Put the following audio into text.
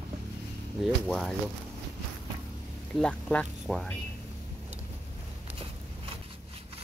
Đĩa hoài luôn. Lắc lắc hoài.